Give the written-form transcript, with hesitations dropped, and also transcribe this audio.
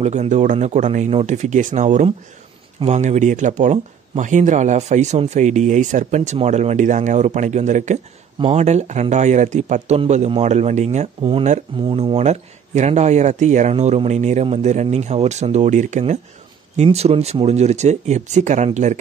உங்களுக்கு வந்து உடனுக்குடனே நோட்டிஃபிகேஷனாக வரும். வாங்க வீடியோக்குள்ள போகலாம். மஹிந்திராவில் 575 DI Sarpanch model வண்டி தாங்க ஒரு பணிக்கு வந்திருக்கு. மாடல் 2019 மாடல் வண்டிங்க. Owner 3 owner. 2200 மணி நேரம் வந்து ரன்னிங் ஹவர்ஸ் வந்து ஓடி இருக்குங்க. இன்சூரன்ஸ் முடிஞ்சிருச்சு. எஃப்சி கரண்ட்டில் இருக்குது.